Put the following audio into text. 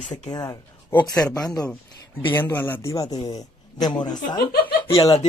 Se queda observando, viendo a las divas de Morazán y a las divas.